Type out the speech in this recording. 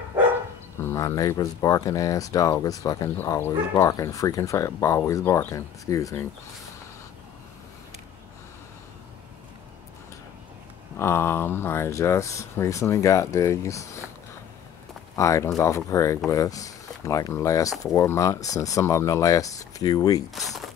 My neighbor's barking ass dog is fucking always barking, freaking always barking, excuse me. I just recently got these items off of Craigslist, like in the last 4 months and some of them the last few weeks.